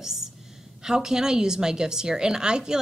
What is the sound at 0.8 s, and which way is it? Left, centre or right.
A woman's voice, centre.